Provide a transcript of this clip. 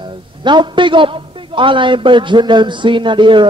Now big up all I brethren them seen at the.